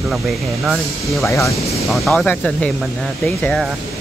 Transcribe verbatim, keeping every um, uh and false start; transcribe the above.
Làm việc thì nó như vậy thôi. Còn tối phát sinh thì mình Tiến sẽ.